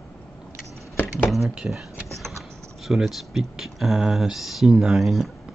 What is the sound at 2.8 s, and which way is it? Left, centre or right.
Speech, centre.